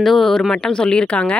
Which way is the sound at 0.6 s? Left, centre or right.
Centre.